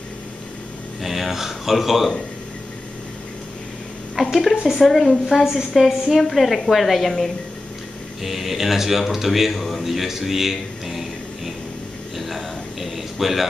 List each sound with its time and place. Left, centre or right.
1.0 s speech: centre
4.2 s speech: centre
8.2 s speech: centre
12.2 s a sound: centre